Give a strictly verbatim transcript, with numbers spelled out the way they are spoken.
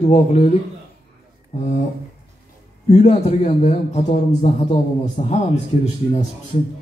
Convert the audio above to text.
Duo qilaylik. Uylantirganda ham qatorimizdan xato bo'lmasdan hammamiz kelishlik nasib qilsin.